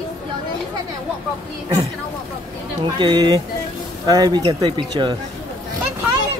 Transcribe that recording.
Your daddy hand and walk properly. Cannot walk properly. Okay. We can take pictures.